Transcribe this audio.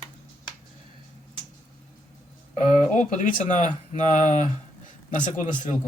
О, подивіться на секундну стрілку.